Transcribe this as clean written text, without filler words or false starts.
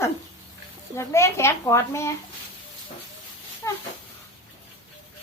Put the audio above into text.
อยากเล่แขนกอดแม่